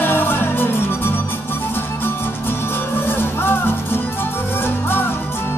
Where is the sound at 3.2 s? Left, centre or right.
Left.